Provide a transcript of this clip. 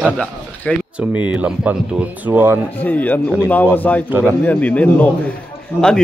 Chumi lam pan tur chuan hei an unau a zai tur an nia, an in en lawk.